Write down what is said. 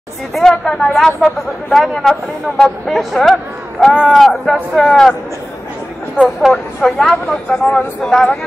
Идејата на јавното заседание на пленумот беше да се со јавноста на ова заседавање.